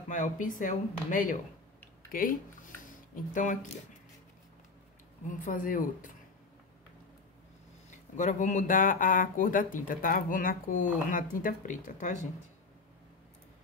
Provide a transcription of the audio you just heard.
Maior o pincel, melhor, ok? Então, aqui, ó. Vamos fazer outro. Agora, eu vou mudar a cor da tinta, tá? Vou na tinta preta, tá, gente?